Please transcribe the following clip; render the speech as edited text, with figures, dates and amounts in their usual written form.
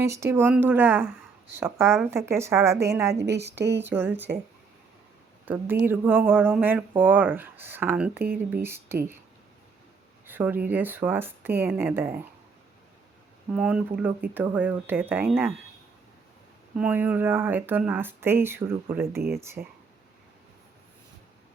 মিষ্টি বন্ধুরা, সকাল থেকে সারাদিন আজ বৃষ্টিই চলছে। তো দীর্ঘ গরমের পর শান্তির বৃষ্টি শরীরে স্বস্তি এনে দেয়, মন পুলকিত হয়ে ওঠে, তাই না? ময়ূররা হয়তো নাচতেই শুরু করে দিয়েছে।